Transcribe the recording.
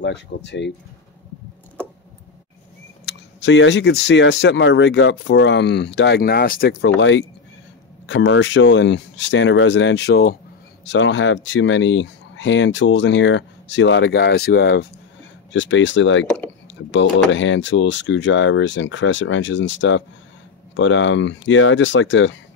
Electrical tape. So yeah, as you can see, I set my rig up for diagnostic for light, commercial, and standard residential. So I don't have too many hand tools in here. See a lot of guys who have just basically like a boatload of hand tools, screwdrivers, and crescent wrenches and stuff. But yeah, I just like to